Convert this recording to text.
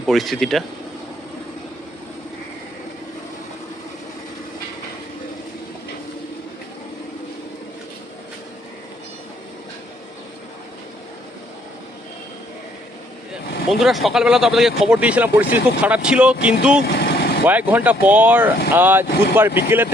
পরিস্থিতিটা। বন্ধুরা, সকালবেলা তো আপনাদেরকে খবর দিয়েছিলাম পরিস্থিতি খুব খারাপ ছিল, কিন্তু কয়েক ঘন্টা পর আজ বুধবার বিকেলেতে।